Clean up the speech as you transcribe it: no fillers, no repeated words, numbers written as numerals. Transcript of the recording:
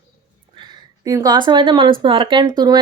దీనికోసం అయితే మనం సొరకాయని తురుము.